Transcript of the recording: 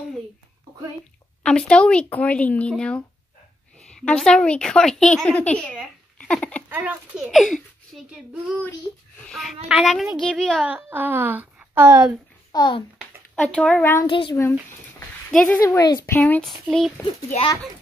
Only, okay? I'm still recording, you know. I'm still recording. I don't care. I don't care. Shake your booty. And I'm gonna give you a tour around his room. This is where his parents sleep. Yeah.